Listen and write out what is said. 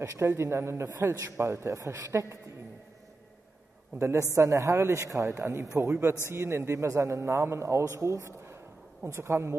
Er stellt ihn an eine Felsspalte, er versteckt ihn. Und er lässt seine Herrlichkeit an ihm vorüberziehen, indem er seinen Namen ausruft. Und so kann